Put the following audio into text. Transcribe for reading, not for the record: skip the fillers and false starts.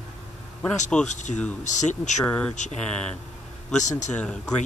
We're not supposed to sit in church and listen to great